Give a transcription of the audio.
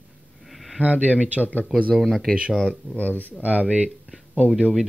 HDMI csatlakozónak és az AV audio.